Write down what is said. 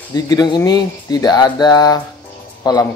Di gedung ini tidak ada kolam.